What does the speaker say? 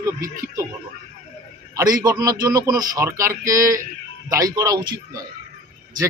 বিক্ষিপ্ত ঘটনা, আর এই ঘটনার জন্য কোনো সরকারকে দায়ী করা উচিত নয়। যে।